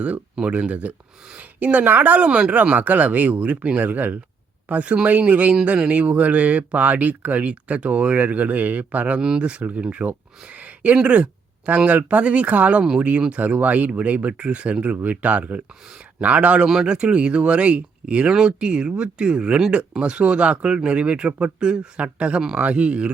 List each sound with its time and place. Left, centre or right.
0.3 s speech: right
10.5 s a sound: right
10.9 s speech: right
16.6 s speech: centre